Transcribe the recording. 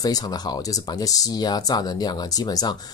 非常的好，就是把人家吸啊、榨能量啊，基本上。